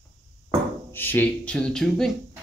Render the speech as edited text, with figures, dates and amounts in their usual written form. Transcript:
shape to the tubing.